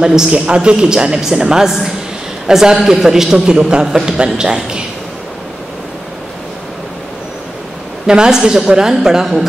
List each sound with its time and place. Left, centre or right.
0.0 s a man's voice: centre
8.1 s a man's voice: centre